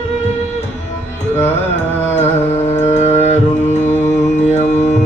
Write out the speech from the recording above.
காருண்யம்.